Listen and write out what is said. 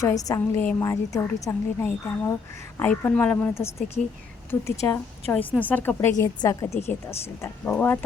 Choice चांगली आहे, माझी तेवढी चांगली नाही. त्यामुळं आई पण मला म्हणत असते की तू तिच्या चॉईसनुसार कपडे घेत जा, कधी घेत असेल तर. बघू आता.